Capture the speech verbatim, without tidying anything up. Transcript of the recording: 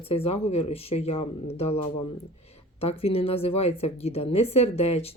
Цей заговір, що я дала вам, так він і називається в діда: несердечний.